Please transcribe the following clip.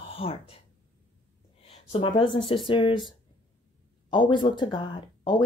Heart. So my brothers and sisters, always look to God. Always.